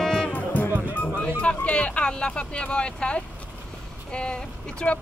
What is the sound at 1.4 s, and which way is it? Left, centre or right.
Speech, centre.